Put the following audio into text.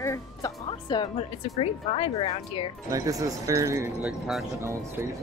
It's awesome. It's a great vibe around here. Like, this is clearly like part of an old street.